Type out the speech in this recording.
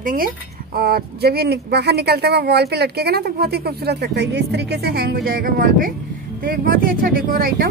देंगे और जब ये बाहर निकलता हुआ वॉल पे लटकेगा ना तो बहुत ही खूबसूरत लगता है। ये इस तरीके से हैंग हो जाएगा वॉल पे, तो एक बहुत ही अच्छा डेकोर आइटम।